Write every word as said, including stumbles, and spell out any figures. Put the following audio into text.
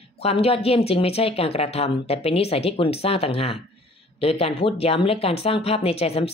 ความยอดเยี่ยมจึงไม่ใช่การกระทำแต่เป็นนิสัยที่คุณสร้างต่างหาก โดยการพูดย้ำและการสร้างภาพในใจ